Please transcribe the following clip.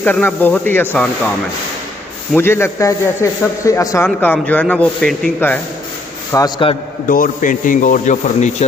करना बहुत ही आसान काम है। मुझे लगता है जैसे सबसे आसान काम जो है ना वो पेंटिंग का है, खासकर डोर पेंटिंग और जो फर्नीचर।